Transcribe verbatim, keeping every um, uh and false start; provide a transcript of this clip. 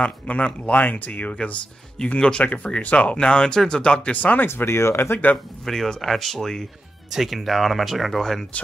I'm not lying to you because you can go check it for yourself. Now, in terms of Doctor Sonic's video, I think that video is actually taken down. I'm actually gonna go ahead and